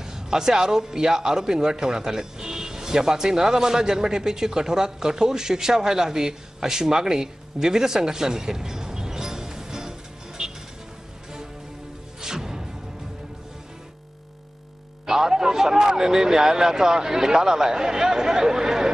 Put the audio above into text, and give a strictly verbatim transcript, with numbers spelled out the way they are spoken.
असे आरोप या आरोपींवर ठेवण्यात आले. या पाचही नराधमांना जन्मठेपेची कठोरात कठोर शिक्षा व्हायला हवी अशी मागणी विविध संघटनांनी केली. आज जो सन्माननीय न्यायालयाचा निकाल आला आहे.